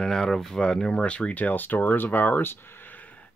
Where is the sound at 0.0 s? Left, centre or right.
Centre.